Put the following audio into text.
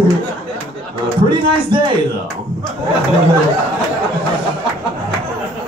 Pretty nice day, though.